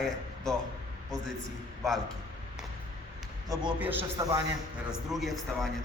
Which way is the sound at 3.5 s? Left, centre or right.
Centre.